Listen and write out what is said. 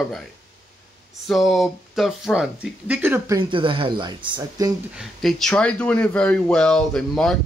All right. So the front, they could have painted the headlights. I think they tried doing it very well. They marked